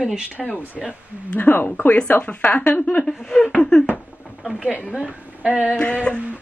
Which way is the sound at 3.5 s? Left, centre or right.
Centre.